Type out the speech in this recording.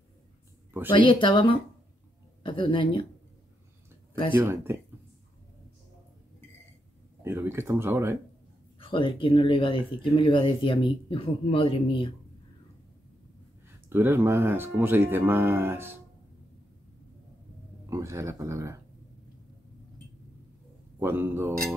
Pues Pues allí estábamos hace un año. Casi. Efectivamente. Y lo vi que estamos ahora, ¿eh? Joder, ¿quién nos lo iba a decir? ¿Quién me lo iba a decir a mí? Madre mía. Tú eres más, ¿cómo se dice? Más... ¿Cómo se llama la palabra? Cuando